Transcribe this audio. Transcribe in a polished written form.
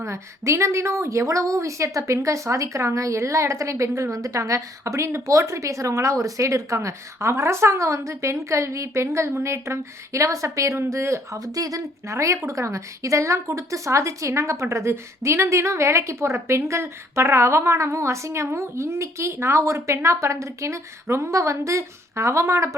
தினம் தினம் எவ்வளவோ விஷயத்த பெண்கள் சாதிக்கிறாங்க, எல்லா இடத்துலையும் பெண்கள் வந்துட்டாங்க அப்படின்னு போற்றி பேசுகிறவங்களா ஒரு சைடு இருக்காங்க. அரசாங்கம் வந்து பெண் கல்வி, பெண்கள் முன்னேற்றம், இலவச பேருந்து அது இதுன்னு நிறைய கொடுக்குறாங்க. இதெல்லாம் கொடுத்து சாதிச்சு என்னங்க பண்ணுறது? தினம் தினம் வேலைக்கு போகிற பெண்கள் படுற அவமானமும் அசிங்கமும் இன்னைக்கு நான் ஒரு பெண்ணாக பிறந்திருக்கேன்னு ரொம்ப வந்து அவமான.